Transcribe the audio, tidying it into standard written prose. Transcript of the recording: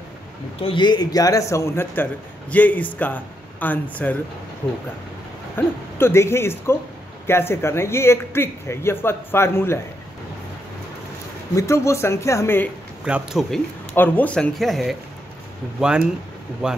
तो ये 1169 ये इसका आंसर होगा, है ना। तो देखिए इसको कैसे करना है, ये एक ट्रिक है, ये फार्मूला है। मित्रों वो संख्या हमें प्राप्त हो गई और वो संख्या है 1।